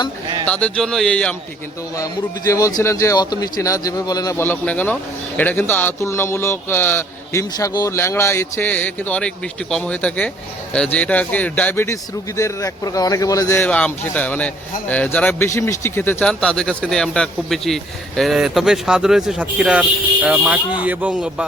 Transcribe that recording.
তাদের জন্য এই আমটি। কিন্তু মুরব্বী যে বলছিলেন যে অত মিষ্টি না, যেভাবে বলে না বলক না কেন, এটা কিন্তু তুলনামূলক হিমসাগর, ল্যাংড়া এছে কিন্তু অনেক মিষ্টি কম হয়ে থাকে। যে এটাকে ডায়াবেটিস রুগীদের এক প্রকার অনেকে বলে যে আম, সেটা মানে যারা বেশি মিষ্টি খেতে চান তাদের কাছে কিন্তু এই আমটা খুব বেশি, তবে স্বাদ রয়েছে সাতক্ষীরার মাটি এবং।